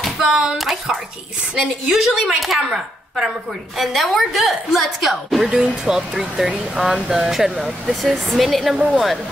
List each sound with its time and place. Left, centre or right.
0.3 s a woman's voice: centre